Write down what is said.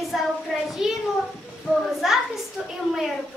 За Україну, твого захисту і миру.